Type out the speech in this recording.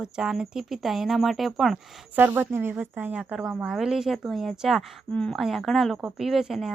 ચા નથી પીતા એના માટે પણ શરબતની વ્યવસ્થા અહીંયા કરવામાં આવેલી છે. તો અહીંયા ચા અહીંયા ઘણા લોકો પીવે છે ને.